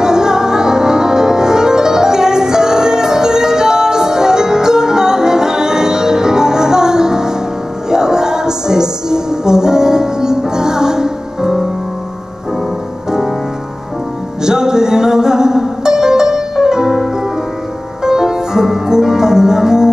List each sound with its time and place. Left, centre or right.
0.0 s music: centre
14.4 s music: centre